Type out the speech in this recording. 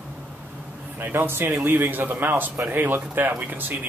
And I don't see any leavings of the mouse, but hey, look at that. We can see the